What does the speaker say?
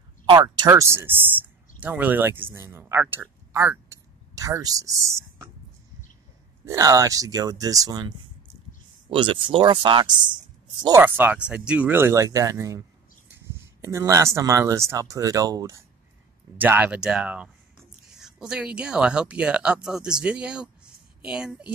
Arcturus. Don't really like his name though. Arcturus. Then I'll actually go with this one. What was it? Flora Fox? Flora Fox. I do really like that name. And then last on my list, I'll put old Diva Dow. Well, there you go. I hope you upvote this video. And